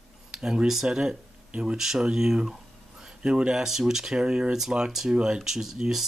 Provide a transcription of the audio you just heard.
and reset it, it would show you, it would ask you which carrier it's locked to. I use